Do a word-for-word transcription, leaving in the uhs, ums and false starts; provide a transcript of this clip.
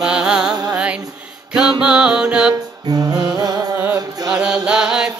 Mine. Come on up, up, got a life.